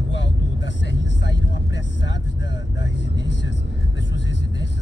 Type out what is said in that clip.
Alto da Serrinha saíram apressados das suas residências.